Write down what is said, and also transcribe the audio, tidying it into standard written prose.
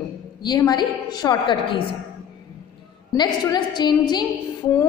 ये हमारी shortcut keys है। Next students, changing phone.